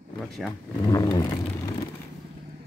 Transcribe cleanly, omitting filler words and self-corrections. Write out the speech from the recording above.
Các bác xem.